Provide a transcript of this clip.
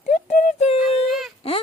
ഏ?